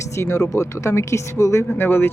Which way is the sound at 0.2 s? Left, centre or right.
Left.